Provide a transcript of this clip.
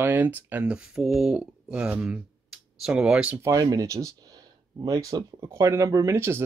Giant and the 4 Song of Ice and Fire miniatures makes up quite a number of miniatures.